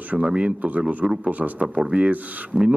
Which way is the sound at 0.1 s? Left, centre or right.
Right.